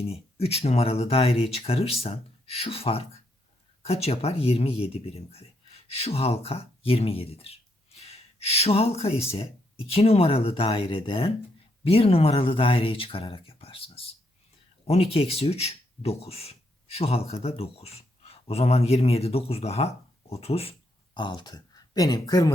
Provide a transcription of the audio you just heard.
3 numaralı daireyi çıkarırsan şu fark kaç yapar? 27 birim kare. Şu halka 27'dir. Şu halka ise 2 numaralı daireden 1 numaralı daireyi çıkararak yaparsınız. 12 eksi 3 9. Şu halkada 9. O zaman 27 9 daha 36. Benim kırmızı